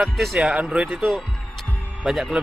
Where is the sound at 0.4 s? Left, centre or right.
Centre.